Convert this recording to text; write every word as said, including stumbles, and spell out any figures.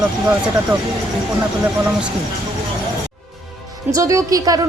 কীভাবে সেটা তো রিপোর্ট না করলে বলা মুশকিল। যদিও কী কারণে।